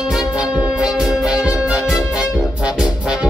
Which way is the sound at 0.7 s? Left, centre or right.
Centre.